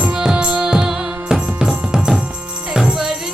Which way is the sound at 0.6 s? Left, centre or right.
Centre.